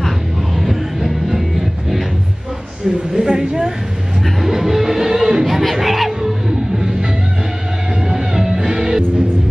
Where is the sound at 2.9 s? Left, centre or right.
Centre.